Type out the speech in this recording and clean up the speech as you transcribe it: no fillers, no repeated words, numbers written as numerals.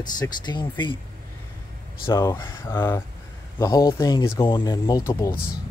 It's 16 feet. So the whole thing is going in multiples.